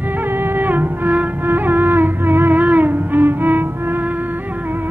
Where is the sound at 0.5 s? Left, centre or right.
Right.